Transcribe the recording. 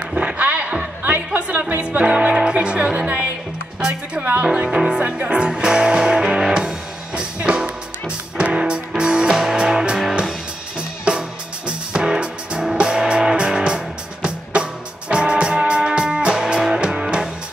I posted on Facebook, I'm like a creature of the night. I like to come out like when the sun goes down.